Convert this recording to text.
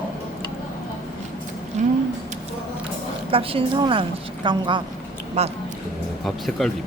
딱 신선한 식감과 맛. 오, 밥 색깔도.